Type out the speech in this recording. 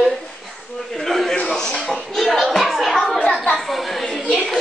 Yläkerrassa. Niin mitä se on?